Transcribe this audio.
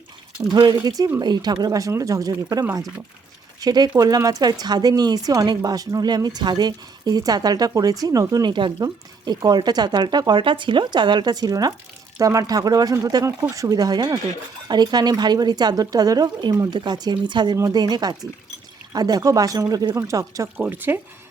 ধরে রেখেছি, এই ঠাকুরের বাসনগুলো ঝকঝকে করে মাজবো, সেটাই করলাম আজকে। আর ছাদে নিয়ে এসেছি, অনেক বাসন হলে আমি ছাদে এই যে চাতালটা করেছি নতুন, এটা একদম এই কলটা চাতালটা, কলটা ছিল চাতালটা ছিল না, তো আমার ঠাকুরের বাসন ধুতে এখন খুব সুবিধা হয় জানো তো। আর এখানে ভারী ভারী চাদর টাদরও এর মধ্যে কাচি, আমি ছাদের মধ্যে এনে কাচি। আর দেখো বাসনগুলো কীরকম চকচক করছে।